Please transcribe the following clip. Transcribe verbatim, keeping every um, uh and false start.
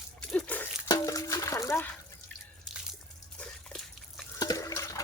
কি ঠান্ডা।